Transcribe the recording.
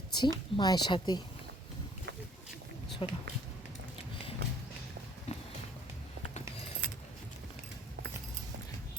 মায়ের সাথে। চলো।